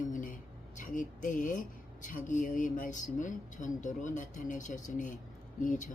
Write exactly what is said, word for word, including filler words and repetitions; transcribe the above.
때문에 자기 때에 자기의 말씀을 전도로 나타내셨으니 이.